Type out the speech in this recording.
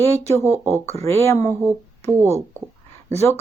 3-го окремого полку.